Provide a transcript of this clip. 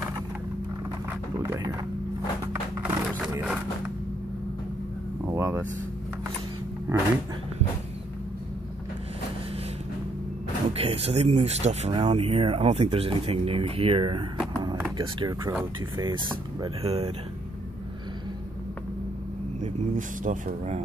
What do we got here? There's a, oh wow, that's alright. Okay, so they moved stuff around here. I don't think there's anything new here. You got Scarecrow, Two-Face, Red Hood. They've moved stuff around.